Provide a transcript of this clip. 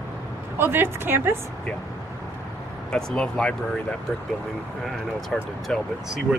Oh, there's campus? Yeah. That's Love Library, that brick building. I know it's hard to tell, but see where